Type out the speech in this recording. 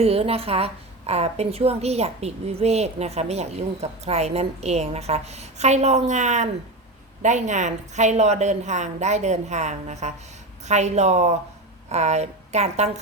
รือนะคะ เป็นช่วงที่อยากปลีกวิเวกนะคะ ไม่อยากยุ่งกับใครนั่นเองนะคะ ใครรองาน ได้งาน ใครรอเดินทางได้เดินทางนะคะ ใครรอ การตั้ง